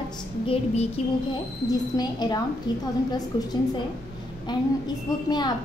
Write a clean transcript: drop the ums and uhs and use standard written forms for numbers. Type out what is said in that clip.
Gate B की book है जिसमें around 3000 plus question है एंड इस बुक में आप।